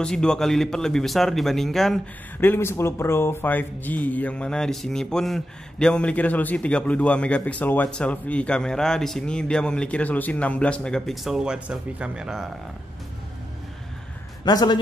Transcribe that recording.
Dua kali lipat lebih besar dibandingkan Realme 10 Pro 5G, yang mana di sini pun dia memiliki resolusi 32 megapiksel wide selfie kamera. Di sini dia memiliki resolusi 16 megapiksel wide selfie kamera. Nah, selanjutnya.